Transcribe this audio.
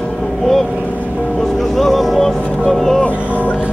Богу, бо сказав апостол Павло.